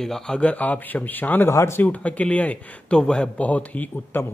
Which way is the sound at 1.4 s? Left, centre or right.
Left.